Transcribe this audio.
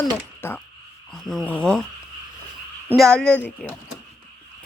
없다 하는 거고. 이제 알려드릴게요.